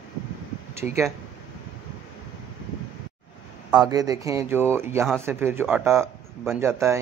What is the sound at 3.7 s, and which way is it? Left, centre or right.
Speech, centre.